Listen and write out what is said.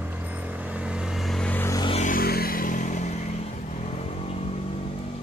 (no speech)